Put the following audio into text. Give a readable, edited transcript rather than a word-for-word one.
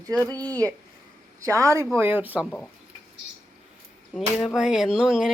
ചെറിയ ചാറിപ്പോയ ഒരു സംഭവം. ഇനിയിതിപ്പോൾ എന്നും ഇങ്ങനെ.